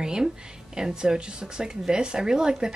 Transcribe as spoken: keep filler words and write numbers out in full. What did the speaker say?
And so it just looks like this. I really like the